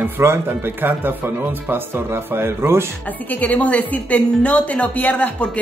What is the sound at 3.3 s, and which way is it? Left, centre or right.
Speech, left.